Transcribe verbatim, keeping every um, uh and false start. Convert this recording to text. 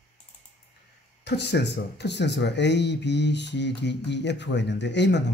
터치 센서, 터치 센서가 A, B, C, D, E, F가 있는데 A만.